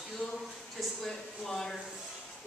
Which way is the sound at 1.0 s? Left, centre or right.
Centre.